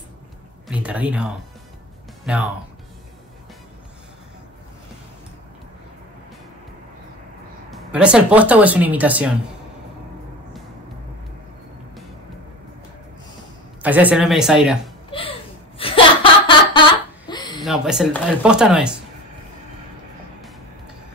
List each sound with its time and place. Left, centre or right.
0.7 s speech: centre
7.7 s speech: centre
13.8 s speech: centre
15.0 s a sound: centre
15.8 s laughter: centre
17.3 s a sound: centre
17.6 s speech: centre